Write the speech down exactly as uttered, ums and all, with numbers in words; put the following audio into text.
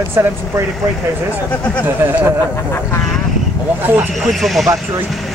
And sell them some braided brake hoses. I want forty quid for my battery.